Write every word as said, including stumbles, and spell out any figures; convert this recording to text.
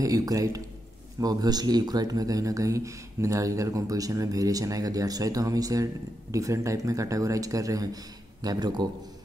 Eucrite. Obviously eucrite में कहीं ना कहीं मिनरलॉजिकल कंपोजिशन में वेरिएशन आएगा, that's why तो हम इसे डिफरेंट टाइप में कैटेगराइज कर रहे हैं गैब्रो को।